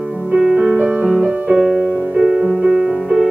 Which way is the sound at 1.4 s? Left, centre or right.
Centre.